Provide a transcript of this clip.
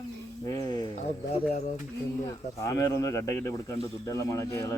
ಏ. ಬೇರೆ ಯಾರೋ ಅನ್ಕೊಂಡು. ಸ್ವಾಮಿಯವರು ಅಂದ್ರೆ ಗಡ್ಡೆ ಗಿಡ್ಡೆ ಬಿಡ್ಕೊಂಡು ದುಡ್ಡೆಲ್ಲ ಮಾಡೋಕ್ಕೆ ಎಲ್ಲ.